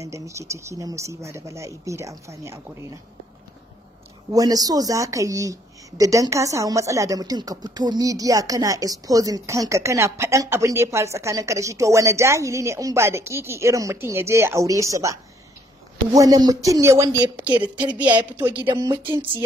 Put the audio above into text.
Da muke ciki na musiba da bala'i bai da amfani a gurina. Wani so za ka yi da dan ka samu matsala da mutum ka fito media kana exposing kanka, kana faɗan abin da ya faru tsakaninka da shi? To wani jahili ne in ba da kiki irin mutum ya je ya aure su ba? Wani mutum ne wanda yake da tarbiyya, ya fito gidan mutunci?